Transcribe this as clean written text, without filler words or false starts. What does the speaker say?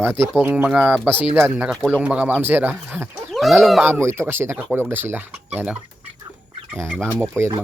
Ati pong mga Basilan, nakakulong mga ma'am sir ah. Lalong maamo ito kasi nakakulong na sila. Yan oh. Yan, maamo po yan.